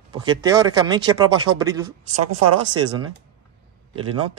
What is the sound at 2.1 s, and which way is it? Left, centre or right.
Speech, right.